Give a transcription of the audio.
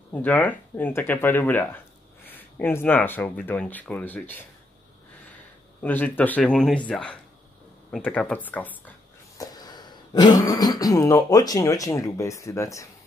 Да? Він таке полюбля. Він знає, що в бідончику лежить. Лежить то, що йому нельзя. Вот така подсказка. Но очень-очень любит, если дать.